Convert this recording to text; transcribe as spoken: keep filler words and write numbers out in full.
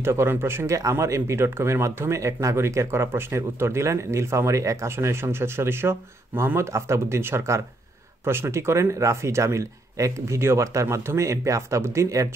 করণ প্রসঙ্গে আমার MP dot কমের মাধ্যমে এক নাগরিকের করা প্রশ্নের উত্তর দিলেন নীলফামারী এক আসনের সংসদ সদস্য মোহাম্মদ আফতাবউদ্দিন সরকার। প্রশ্নটি করেন রাফি জামিল। এক ভিডিও বার্তার মাধ্যমে এমপি আফতাবউদ্দিন এর।